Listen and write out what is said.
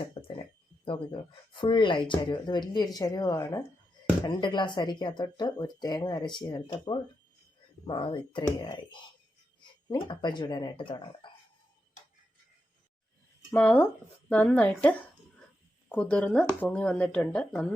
അപ്പത്തിന് നോക്കിക്കോ, ഫുള്ളായി ചരുവം. ഇത് വലിയൊരു ചരുവമാണ്. 2 ഗ്ലാസ് അരിക്കകത്തോട്ട് ഒരു തേങ്ങ അരച്ച് ചേർത്തപ്പോൾ മാവ് ഇത്രയായി. ഇനി അപ്പം ചൂടാനായിട്ട് തുടങ്ങാം. മാവ് നന്നായിട്ട് കുതിർന്ന് പൊങ്ങി വന്നിട്ടുണ്ട്.